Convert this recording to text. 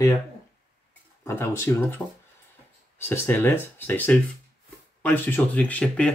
Here, and I will see you in the next one. So stay late, stay safe. Life's too short to drink shit beer.